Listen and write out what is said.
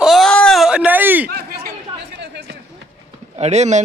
ओ नहीं, अरे मैं।